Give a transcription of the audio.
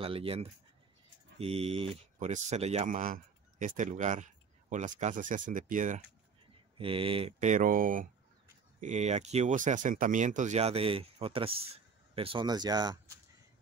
La leyenda. Y por eso se le llama este lugar, o las casas se hacen de piedra. Pero aquí hubo asentamientos ya de otras personas ya.